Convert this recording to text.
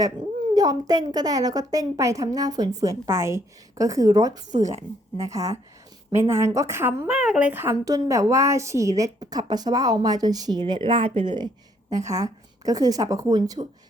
แบบยอมเต้นก็ได้แล้วก็เต้นไปทำหน้าเฝื่อนๆไป ก็คือรถเฝื่อนนะคะ แม่นางก็ขำมากเลยขำจนแบบว่าฉี่เล็ดขับปัสสาวะออกมาจนฉี่เล็ดลาดไปเลยนะคะ ก็คือสรรพคุณ